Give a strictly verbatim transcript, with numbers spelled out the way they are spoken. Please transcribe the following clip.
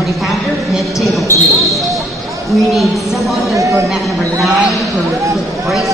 Pounder, head table, please. We need someone to go to mat number nine for a quick break.